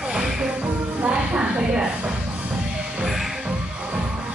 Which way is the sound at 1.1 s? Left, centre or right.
Right.